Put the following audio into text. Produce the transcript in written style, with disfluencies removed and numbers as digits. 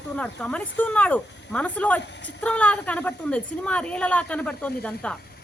గమనిస్తున్నాడు. మనసులో చిత్రంలాగా కనపడుతుంది, సినిమా రీలలా కనపడుతుంది ఇదంతా.